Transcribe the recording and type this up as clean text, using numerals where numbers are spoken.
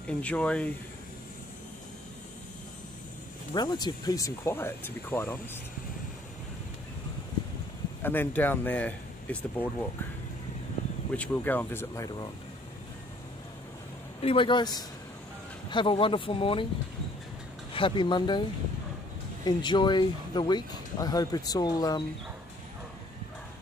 Enjoy relative peace and quiet, to be quite honest. And then down there is the boardwalk, which we'll go and visit later on. Anyway, guys, have a wonderful morning. Happy Monday. Enjoy the week. I hope it's all